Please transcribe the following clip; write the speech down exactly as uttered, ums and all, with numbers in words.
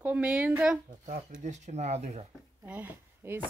Encomenda. Já tá predestinado já. É, esse.